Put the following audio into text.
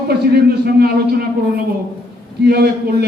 প্রেসিডেন্টের সঙ্গে আলোচনা করে নেব কীভাবে করলে।